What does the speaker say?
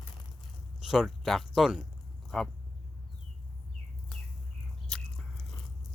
สดจากต้นครับ